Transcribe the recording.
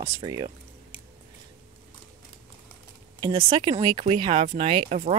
For you. In the second week, we have Night of